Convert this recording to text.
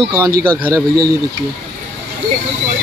खान जी का घर है भैया, ये देखिए।